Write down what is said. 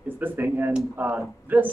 It's this thing, and this